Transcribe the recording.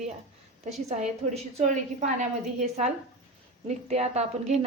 तशीच आहे. थोडीशी चोळली की पाण्यामध्ये हे साल निघते. आता आपण घेणार.